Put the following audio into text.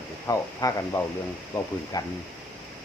สิพากันเว้าเรื่อง เว้าพื้นกัน